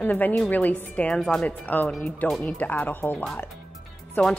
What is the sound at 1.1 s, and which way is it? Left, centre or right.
Speech, centre.